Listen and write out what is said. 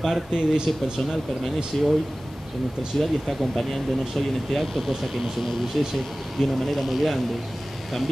Parte de ese personal permanece hoy en nuestra ciudad y está acompañándonos hoy en este acto, cosa que nos enorgullece de una manera muy grande.